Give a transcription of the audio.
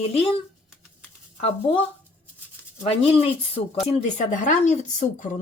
Ванілін або ванільний цукор. 70 грамів цукру.